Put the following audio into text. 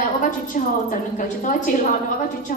Ua Vajtswv tsaug, txawm nws kawm tsis tau dab tsi los nws ua Vajtswv tsaug.